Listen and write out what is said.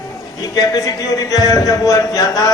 ही capacity होती त्यावेळेला त्या बुवांची. आता.